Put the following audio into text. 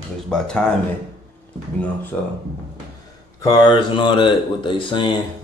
It's by timing, you know, so cars and all that, what they saying.